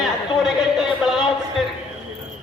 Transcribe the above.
10:30 ಗಂಟೆಗೆ ಬೆಳಗಾವ್ ಬಿಟ್ಟಿರಿ.